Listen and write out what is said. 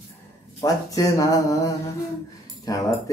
পাচ্ছে না, ছাড়াতে।